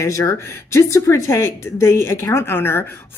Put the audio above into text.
Measure just to protect the account owner.